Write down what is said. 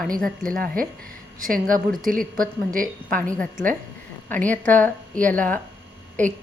पाणी घातलेलं आहे. शेंगा बुडतील इतपत म्हणजे पाणी घातलं आहे. आणि आता याला एक.